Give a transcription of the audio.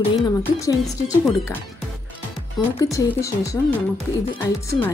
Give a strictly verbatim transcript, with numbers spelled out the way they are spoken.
നമുക്ക് chain stitch കൊടുക്കാം. Work ചെയ്ത ശേഷം നമുക്ക് ഇത് അഴിച്ച് മാറ്റാം.